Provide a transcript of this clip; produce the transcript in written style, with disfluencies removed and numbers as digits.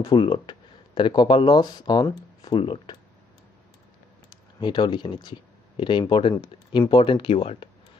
Full load. তাহলে copper loss on full load, আমি এটাও লিখে নিচ্ছি, এটা important important keyword.